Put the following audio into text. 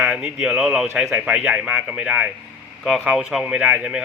นิดเดียวแล้วเราใช้สายไฟใหญ่มากก็ไม่ได้ ก็เข้าช่องไม่ได้ใช่ไหมครับ